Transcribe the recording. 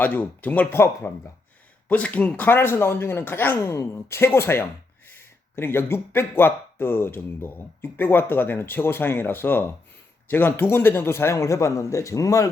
아주 정말 파워풀합니다. 버스킹 카날에서 나온 중에는 가장 최고 사양, 그러니까 약 600와트 정도, 600와트가 되는 최고 사양이라서 제가 한 두 군데 정도 사용을 해봤는데 정말.